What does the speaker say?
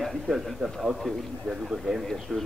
Sicher sieht das aus hier unten, sehr souverän, sehr schön.